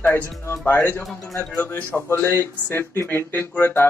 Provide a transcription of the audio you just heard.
তাই জন্য বাইরে যখন তোমরা বেরোবে সকলেই সেফটি মেনটেন করে।